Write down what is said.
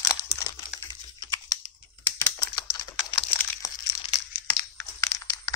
(no speech)